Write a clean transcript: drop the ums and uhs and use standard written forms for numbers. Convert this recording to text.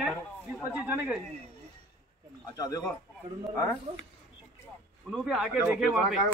20-25 जने गए। अच्छा देखो, हाँ? उन्होंने भी आके देखे वहाँ पे।